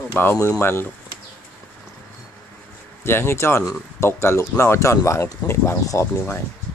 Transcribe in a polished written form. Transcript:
เบามือมันลูก อย่าหื้อจ้อนตกกั๋นลูก น้องเอาจ้อนวางตรงนี้ วางขอบนี้ไว้